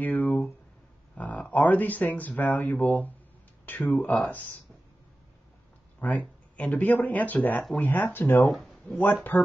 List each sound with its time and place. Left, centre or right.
0.0 s a sound: left
1.1 s speech: left
5.9 s speech: left
8.5 s speech: centre
8.9 s speech: left